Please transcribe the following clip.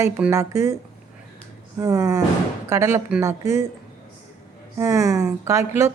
புண்ணாக்கு, கடலை புண்ணாக்கு, 1/4 கிலோ.